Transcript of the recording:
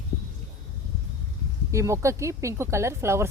ఈ మొక్కకి pink colour flowers.